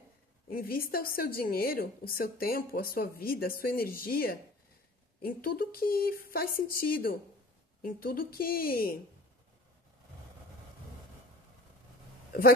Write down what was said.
Invista o seu dinheiro, o seu tempo, a sua vida, a sua energia em tudo que faz sentido, em tudo que vai